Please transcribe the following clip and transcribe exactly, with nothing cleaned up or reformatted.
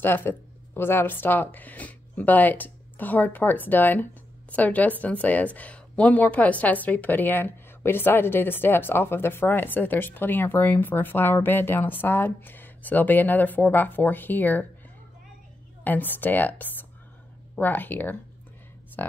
Stuff that was out of stock, but the hard part's done. So Justin says one more post has to be put in. We decided to do the steps off of the front so that there's plenty of room for a flower bed down the side. So there'll be another four by four here and steps right here. So